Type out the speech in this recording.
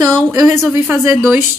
Então, eu resolvi fazer dois.